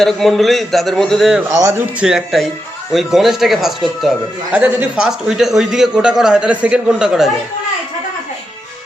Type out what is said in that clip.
বিচারক মন্ডলী, তাদের মধ্যে দিয়ে আওয়াজ উঠছে একটাই, ওই গণেশটাকে ফার্স্ট করতে হবে। আচ্ছা, যদি ফার্স্ট ওইটা ওইদিকে কোটা করা হয়, তাহলে সেকেন্ড কোনটা করা যায়? ছাতা মাথায়।